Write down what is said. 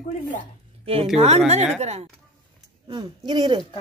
ஊற்றி விட்றாங்க. இரு இரு.